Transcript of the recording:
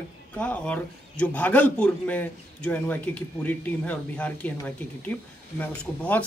का और जो भागलपुर में जो NYK की पूरी टीम है और बिहार की NYK की टीम, मैं उसको बहुत।